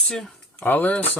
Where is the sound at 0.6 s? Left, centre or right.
Left.